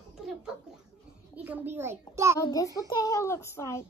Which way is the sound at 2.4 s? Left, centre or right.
Centre.